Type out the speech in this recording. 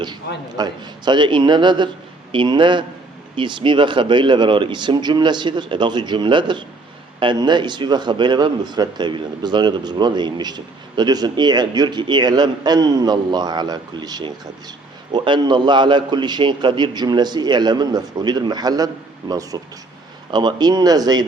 Aynı. Aynı. Sadece inne nedir? İnne ismi ve haberiyle beraber isim cümlesidir. Daha sonra cümledir. Enne ismi ve haberiyle beraber müfret tevillenir. Biz daha önce de biz buna değinmiştik. Ne diyorsun? Diyor ki i'lem ennallah ala kulli şeyin kadir. O ennallah ala kulli şeyin kadir cümlesi i'lemin mef'ulidir. Mahallen mansuptur. Ama inne.